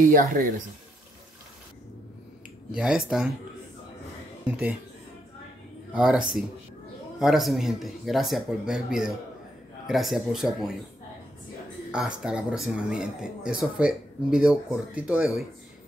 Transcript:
Y ya regreso. Ya están. Gente. Ahora sí. Ahora sí, mi gente. Gracias por ver el video. Gracias por su apoyo. Hasta la próxima, mi gente. Eso fue un video cortito de hoy.